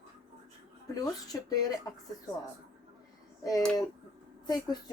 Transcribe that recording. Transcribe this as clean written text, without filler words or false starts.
Плюс 4 аксесуари. Цей костюм.